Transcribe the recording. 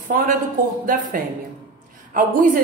Fora do corpo da fêmea. Alguns